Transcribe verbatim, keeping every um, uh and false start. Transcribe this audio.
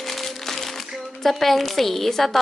จะเป็นสีสตรอ